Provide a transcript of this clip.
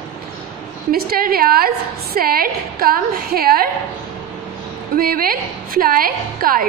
Mr. Riaz said, "Come here, we will fly kite."